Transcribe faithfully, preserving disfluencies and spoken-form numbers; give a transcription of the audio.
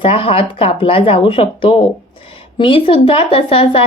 हात कापला जाऊ शकतो. मी सुद्धा तसाच आहे.